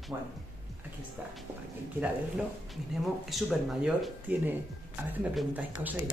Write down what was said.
Bueno, aquí está, para quien quiera verlo. Mi Nemo es súper mayor, tiene... A veces me preguntáis cosas y